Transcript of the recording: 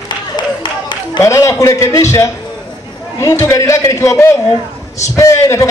Badala ya kurekebisha, mtu gari lake likiwa bovu, spare inatoka.